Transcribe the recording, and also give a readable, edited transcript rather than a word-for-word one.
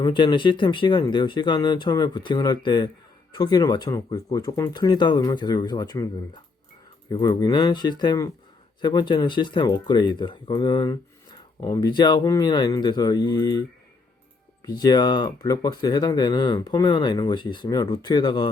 두 번째는 시스템 시간인데요. 시간은 처음에 부팅을 할 때 초기를 맞춰 놓고 있고 조금 틀리다 그러면 계속 여기서 맞추면 됩니다. 그리고 여기는 시스템, 세 번째는 시스템 업그레이드. 이거는 미지아 홈이나 이런 데서 이 미지아 블랙박스에 해당되는 펌웨어나 이런 것이 있으면 root에다가.